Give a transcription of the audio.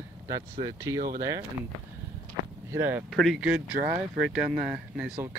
That's the tee over there, and hit a pretty good drive right down the nice little